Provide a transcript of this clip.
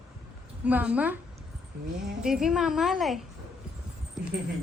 मामा, बेबी, मामा आलाय.